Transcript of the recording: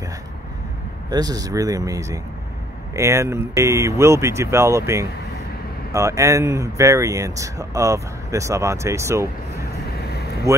This is really amazing. And they will be developing N variant of this Avante. So